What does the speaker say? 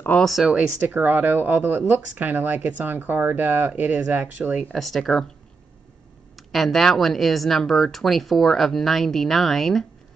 Also a sticker auto, although it looks kind of like it's on card, it is actually a sticker. And that one is number 24 of 99.